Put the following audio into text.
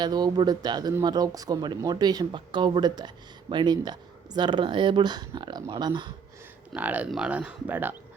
ಅದು ಹೋಗ್ಬಿಡುತ್ತೆ. ಅದನ್ನು ಮಾತ್ರ ಹೋಗ್ಸ್ಕೊಂಬೇಡಿ. ಮೋಟಿವೇಶನ್ ಪಕ್ಕ ಹೋಗ್ಬಿಡುತ್ತೆ ಮೈಂಡಿಂದ. ಸರ್ರ, ಏ ಬಿಡು, ನಾಳೆ ಮಾಡೋಣ, ನಾಳೆ ಅದು ಮಾಡೋಣ, ಬೇಡ.